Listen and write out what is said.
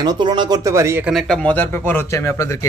কেন তুলনা করতে পারি, এখানে একটা মজার ব্যাপার হচ্ছে, আমি আপনাদেরকে